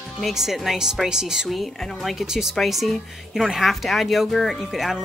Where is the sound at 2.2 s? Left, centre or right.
Centre.